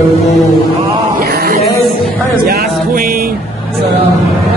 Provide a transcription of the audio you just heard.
Yes, queen.